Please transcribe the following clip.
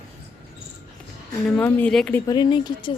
અને મમ્મી રેકડી ભરી નાખી છે.